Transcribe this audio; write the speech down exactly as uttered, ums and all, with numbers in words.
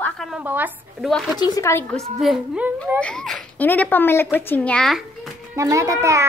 Akan membawa dua kucing sekaligus. Ini dia pemilik kucingnya. Namanya Teteh.